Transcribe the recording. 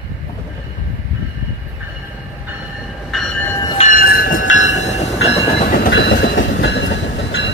(no speech)